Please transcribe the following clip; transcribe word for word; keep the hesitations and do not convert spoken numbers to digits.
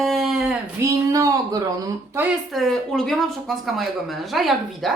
Winogron. To jest ulubiona przekąska mojego męża, jak widać.